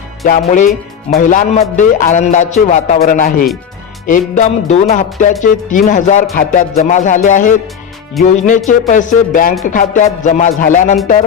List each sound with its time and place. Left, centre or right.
0.3 s speech: left